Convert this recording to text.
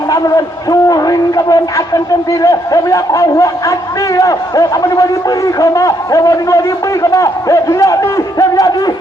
น้ำเงินสุรินทร์กระบวนอัดกันเต็มที่เลยเทพยาคอหัวอัดดีแล้วเทพอมรินทร์ดีบี้เข้ามาเทพอมรินทร์ดีบี้เข้ามาเทพยาดีเทพยาดี